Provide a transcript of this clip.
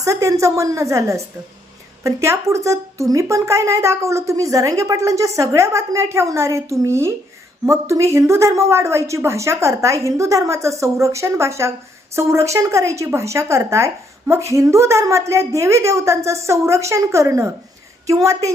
असं त्यांचं म्हणणं झालं असतं. पण त्या पुढचं तुम्ही पण काय नाही दाखवलं. तुम्ही जरांगे पाटलांच्या सगळ्या बातम्या ठेवणारे तुम्ही, मग तुम्ही हिंदू धर्म वाढवायची भाषा करताय, हिंदू धर्माचं संरक्षण करायची भाषा करताय. मग हिंदू धर्मातल्या देवी देवतांचं संरक्षण करणं किंवा.